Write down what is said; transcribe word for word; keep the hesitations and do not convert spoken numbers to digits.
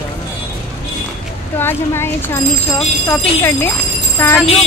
तो आज हम आए हैं चांदनी चौक शॉपिंग करने। साड़ियों।